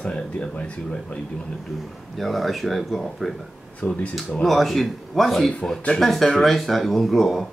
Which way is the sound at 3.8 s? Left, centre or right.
Left.